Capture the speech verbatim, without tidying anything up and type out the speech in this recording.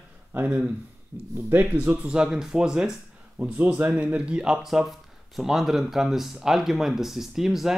einen Deckel sozusagen vorsetzt und so seine Energie abzapft. Zum anderen kann es allgemein das System sein.